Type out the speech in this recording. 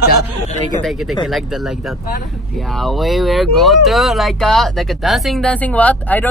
Thank you, thank you, thank you. Like that, like that. Yeah, we will go to like a dancing, dancing what? I don't.